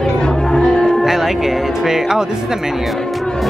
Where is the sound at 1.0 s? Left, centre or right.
Centre.